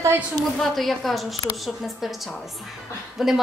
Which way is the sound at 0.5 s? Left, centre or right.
Centre.